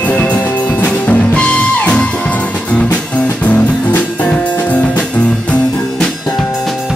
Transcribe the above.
(no speech)